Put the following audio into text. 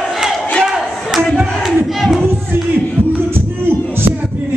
And then we will see who the true champion